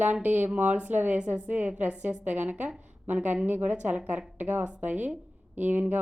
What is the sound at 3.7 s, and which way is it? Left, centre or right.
Speech, right.